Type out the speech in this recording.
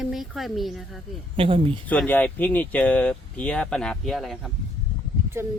ไม่ค่อยมีนะคะพี่ ไม่ค่อยมี ส่วนใหญ่พริกนี่เจอเพี้ยปัญหาเพี้ยอะไรครับ จน